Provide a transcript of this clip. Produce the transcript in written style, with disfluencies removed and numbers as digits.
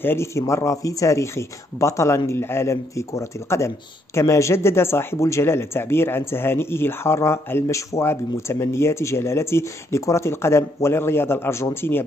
ثالث مرة في تاريخه بطلا للعالم في كرة القدم. كما جدد صاحب الجلالة التعبير عن تهانئه الحارة المشفوعة بمتمنيات جلالته لكرة القدم وللرياضة الأرجنتينية.